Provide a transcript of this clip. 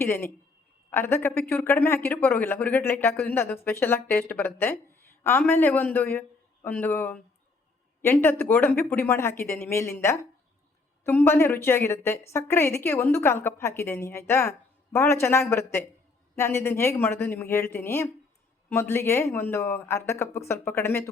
ಹಾಕಿದ್ದೇನೆ. ಅರ್ಧ ಕಪ್ಪಿಗೆ ಚೂರು ಕಡಿಮೆ ಹಾಕಿರೂ ಪರವಾಗಿಲ್ಲ, ಹುರಿಗಡಲೆ ಹಿಟ್ಟು ಹಾಕೋದ್ರಿಂದ ಅದು ಸ್ಪೆಷಲಾಗಿ ಟೇಸ್ಟ್ ಬರುತ್ತೆ. ಆಮೇಲೆ ಒಂದು ಒಂದು 8-10 ಗೋಡಂಬಿ ಪುಡಿ ಮಾಡಿ ಹಾಕಿದ್ದೇನೆ ಮೇಲಿಂದ. ತುಂಬಾ ರುಚಿಯಾಗಿರುತ್ತೆ. ಸಕ್ಕರೆ ಇದಕ್ಕೆ 1.25 ಕಪ್ ಹಾಕಿದ್ದೇನೆ, ಆಯಿತಾ? ಬಹಳ ಚೆನ್ನಾಗಿ ಬರುತ್ತೆ. ನಾನು ಇದನ್ನು ಹೇಗೆ ಮಾಡೋದು ನಿಮ್ಗೆ ಹೇಳ್ತೀನಿ. ಮೊದಲಿಗೆ ಒಂದು ಅರ್ಧ ಕಪ್ಪಿಗೆ ಸ್ವಲ್ಪ ಕಡಿಮೆ.